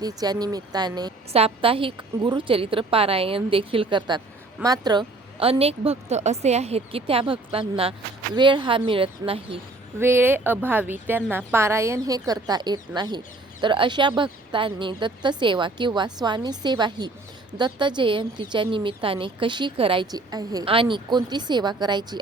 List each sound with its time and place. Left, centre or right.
0.0 s a woman's voice: centre
10.0 s a woman's voice: centre